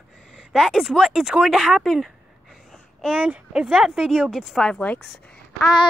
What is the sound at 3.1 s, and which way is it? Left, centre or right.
Speech, centre.